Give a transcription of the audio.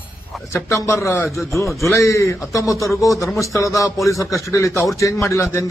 September July 19ವರೆಗೂ ಧರ್ಮಸ್ಥಳದ ಪೊಲೀಸರ ಕಸ್ಟಡಿಯಲ್ಲಿ ಇತ್ತು. ಅವ್ರು ಚೇಂಜ್ ಮಾಡಿಲ್ಲ ಅಂತ ಹೆಂಗ್?